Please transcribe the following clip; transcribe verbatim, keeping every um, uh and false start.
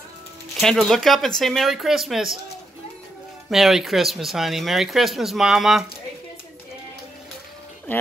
Kendra, look up and say Merry Christmas. Merry Christmas, honey. Merry Christmas, Mama. Merry Christmas, Daddy.